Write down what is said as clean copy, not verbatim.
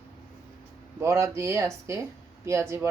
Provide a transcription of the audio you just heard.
বড়া দিয়ে আজকে পেঁয়াজি বড়া।